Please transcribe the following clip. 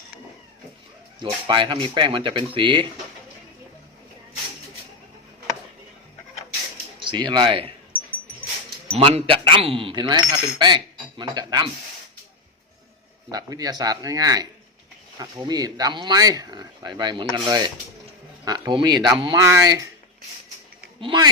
หยดไปถ้ามีแป้งมันจะเป็นสี สีอะไร มันจะดำเห็นไหมถ้าเป็นแป้ง มันจะดำหลักวิทยาศาสตร์ง่ายๆอะโทมี่ดำไหมใส่ใบเหมือนกันเลย อะโทมี่ดำไหม ไม่